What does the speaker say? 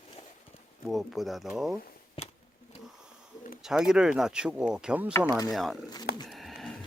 무엇보다도 자기를 낮추고 겸손하면.